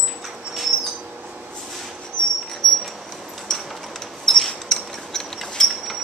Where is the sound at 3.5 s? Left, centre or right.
Centre.